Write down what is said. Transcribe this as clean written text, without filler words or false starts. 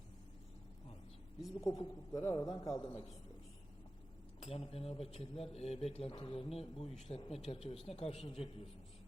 Evet. Biz bu kopuklukları aradan kaldırmak istiyoruz. Yani Fenerbahçeliler beklentilerini bu işletme çerçevesinde karşılayacak diyorsunuz.